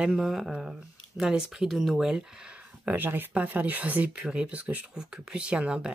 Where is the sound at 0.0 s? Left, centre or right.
Centre.